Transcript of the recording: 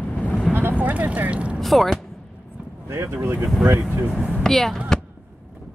On the 4th or 3rd? 4th. They have the really good parade too. Yeah.